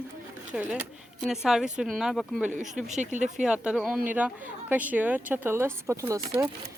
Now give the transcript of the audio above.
Şöyle yine servis ürünler, bakın böyle üçlü bir şekilde fiyatları 10 lira. Kaşığı, çatalı, spatulası.